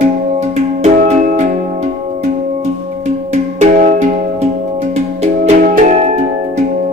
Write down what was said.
(no speech)